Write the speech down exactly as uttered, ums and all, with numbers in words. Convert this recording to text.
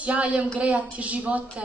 Sjajem grejati živote.